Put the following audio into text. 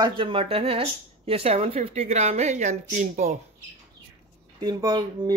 जो मटन है ये 750 ग्राम है, यानी 3 पाव। 3 पाव।